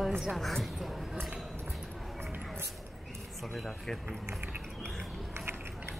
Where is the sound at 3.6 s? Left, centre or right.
Centre.